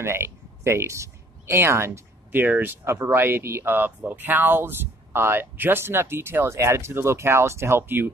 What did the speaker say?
Anime face. And there's a variety of locales. Just enough detail is added to the locales to help you